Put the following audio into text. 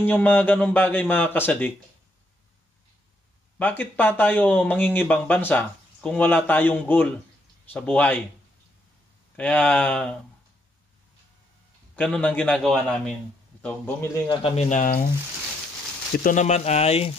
Yung mga ganong bagay, mga kasadik. Bakit pa tayo mangingibang bansa kung wala tayong goal sa buhay? Kaya ganun ang ginagawa namin. Ito, bumili nga kami ng ito naman ay